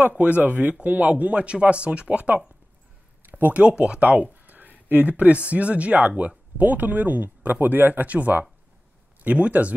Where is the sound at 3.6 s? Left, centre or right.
Right.